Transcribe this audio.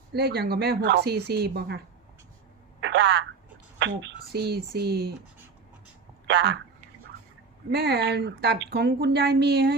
เลขอย่างกับแม่644บอกค่ะ จ้า 644 จ้า แม่ตัดของคุณยายมีให้